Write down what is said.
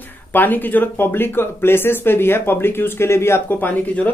पानी की जरूरत पब्लिक प्लेसेस पे भी है, पब्लिक यूज के लिए भी आपको पानी की जरूरत।